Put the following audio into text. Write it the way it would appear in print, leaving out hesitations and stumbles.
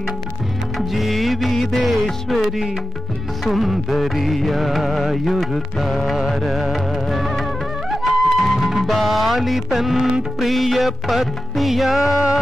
ജീവിതേശ്വരി സുന്ദരിയായൊരു താര. ബാലി തൻ പ്രിയ പത്നിയാ.